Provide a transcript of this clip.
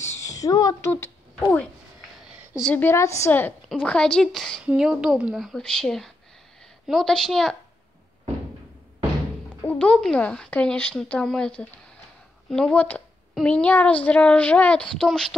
Все тут, ой, забираться, выходить неудобно вообще. Ну, точнее, удобно, конечно, там это. Но вот меня раздражает в том, что